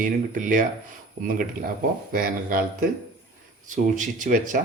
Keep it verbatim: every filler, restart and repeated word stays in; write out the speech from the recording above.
മീനും കിട്ടില്ല, ഒന്നും കിട്ടില്ല. അപ്പോൾ വേനൽക്കാലത്ത് സൂക്ഷിച്ച് വെച്ച.